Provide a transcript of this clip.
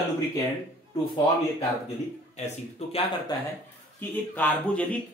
Lubricant to form a carboxylic acid. तो क्या करता है कि एक कार्बोक्सिलिक